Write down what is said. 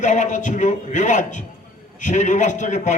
দেওয়াটা ছিল রেওয়াজ, সেই রেওয়াজটাকে।